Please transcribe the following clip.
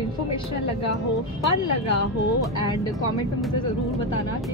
Informational लगा हो, fun लगा हो, एंड कमेंट में मुझे ज़रूर बताना कि।